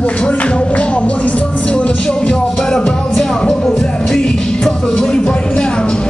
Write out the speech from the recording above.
Will bring no harm. When he's done stealing the show, y'all better bow down. What will that be? Preferably right now.